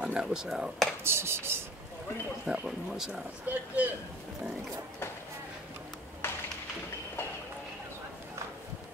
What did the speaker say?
And that was out. That one was out, I think.